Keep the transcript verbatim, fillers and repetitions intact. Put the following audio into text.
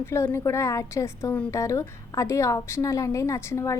ఫ్లోర్ని కూడా యాడ్ చేస్తూ ఉంటారు. అది ఆప్షనల్ అండి, నచ్చిన వాళ్ళు.